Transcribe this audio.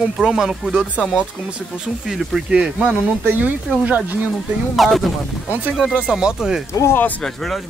Comprou, mano, cuidou dessa moto como se fosse um filho, porque, mano, não tem um enferrujadinho, não tem um nada, mano. Onde você encontrou essa moto, Rê? O Rossi, velho, de verdade.